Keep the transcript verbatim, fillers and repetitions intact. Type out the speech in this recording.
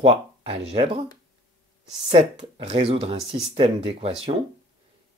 trois. Algèbre. sept. Résoudre un système d'équations.